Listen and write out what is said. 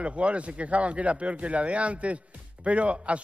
Los jugadores se quejaban que era peor que la de antes, pero a